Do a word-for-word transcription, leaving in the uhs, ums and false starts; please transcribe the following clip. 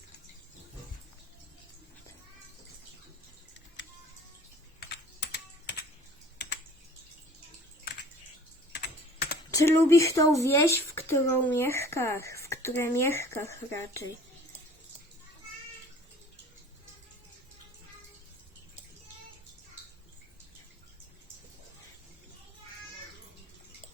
Czy lubisz tą wieś, w którą mieszkasz, w której mieszkasz raczej?